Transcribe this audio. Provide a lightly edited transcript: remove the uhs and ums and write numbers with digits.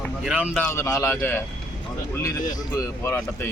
இரண்டாவது நாளாக உள்ளிருப்பு போராட்டத்தை.